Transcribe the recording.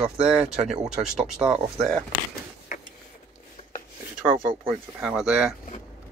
Off there, turn your auto stop start off there. There's your 12 volt point for power there.